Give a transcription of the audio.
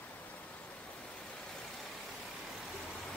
(no speech)